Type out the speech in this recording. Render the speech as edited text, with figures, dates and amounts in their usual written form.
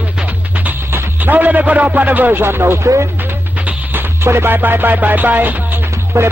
Now let me go down on the version now, see? Bye bye bye bye bye bye.